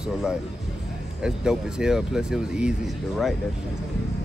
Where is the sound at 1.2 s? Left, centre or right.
Centre.